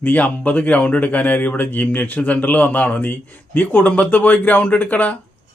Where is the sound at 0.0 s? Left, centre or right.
Left.